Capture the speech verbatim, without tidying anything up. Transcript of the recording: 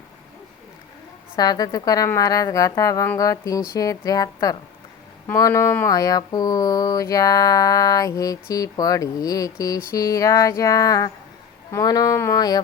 सार्थ तुकाराम महाराज गाथा अभंग तीनशे त्र्याहत्तर. मनोमय पूजा हेची पडिये केशी राजा, मनोमय.